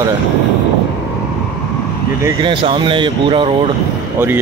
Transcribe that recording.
ये देख रहे हैं सामने ये पूरा रोड और ये।